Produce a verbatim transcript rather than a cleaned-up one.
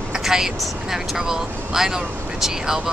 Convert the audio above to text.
A Kite, I'm having trouble, Lionel Richie album.